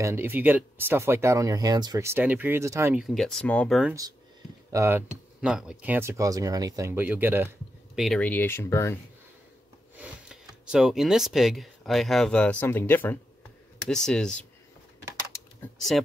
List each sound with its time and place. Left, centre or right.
0.0 s speech: centre
4.7 s speech: centre
9.9 s speech: centre